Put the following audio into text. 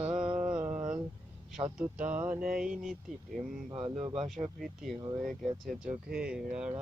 সততা, ন্যায় নীতি, প্রেম, ভালোবাসা, প্রীতি হয়ে গেছে চোখের আড়াল।